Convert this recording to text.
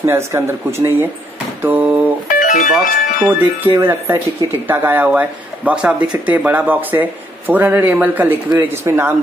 में इसके अंदर कुछ नहीं है। तो ये बॉक्स को देख के हुए लगता है ठीक ठाक आया हुआ है। बॉक्स आप देख सकते हैं बड़ा बॉक्स है, 400 ml का लिक्विड है जिसमें नाम।